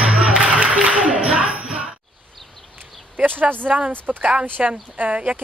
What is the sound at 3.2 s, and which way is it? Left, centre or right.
Speech, right.